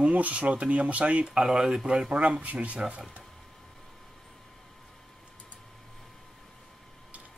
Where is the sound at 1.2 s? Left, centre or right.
Right.